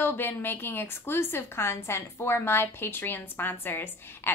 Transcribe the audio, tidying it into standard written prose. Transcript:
Been making exclusive content for my Patreon sponsors at